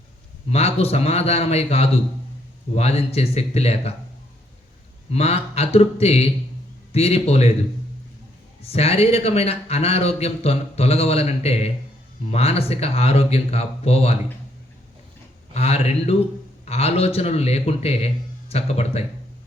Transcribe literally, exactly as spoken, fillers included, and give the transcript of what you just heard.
మాకు సమాధానమై కాదు, వాదించే శక్తి లేక. మా అతృప్తి తీరిపోలేదు. శారీరకమైన అనారోగ్యం తొ తొలగవలనంటే మానసిక ఆరోగ్యం కా పోవాలి. ఆ రెండు ఆలోచనలు లేకుంటే చక్కబడతాయి.